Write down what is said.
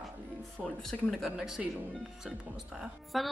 Lige foreløbig, så kan man da godt nok se nogle selvbrune streger.